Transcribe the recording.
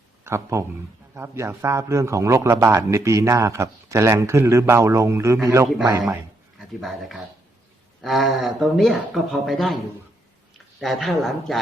ครับผมครับอยากทราบเรื่องของโรคระบาดในปีหน้าครับ จะแรงขึ้นหรือเบาลงหรือมีโรคใหม่ อธิบายนะครับ ตรงเนี้ยก็พอไปได้อยู่ แต่ถ้าหลังจาก